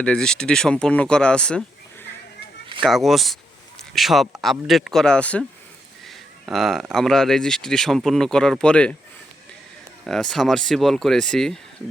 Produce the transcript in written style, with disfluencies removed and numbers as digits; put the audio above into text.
Registry সম্পূর্ণ করা আছে, কাগজ সব আপডেট করা আছে। আমরা রেজিস্ট্রি সম্পূর্ণ করার পরে সাবমার্সিবল করেছি।